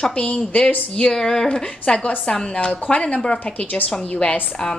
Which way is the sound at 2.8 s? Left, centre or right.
Left.